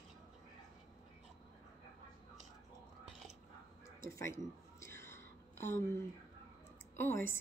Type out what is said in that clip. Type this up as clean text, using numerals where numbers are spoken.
They're fighting. Oh, I see.